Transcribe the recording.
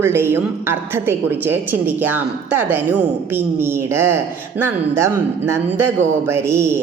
യുടെയും അർത്ഥത്തെക്കുറിച്ച് ചിന്തിക്കാം. തദനു പിന്നീട്, നന്ദം നന്ദഗോപരെ.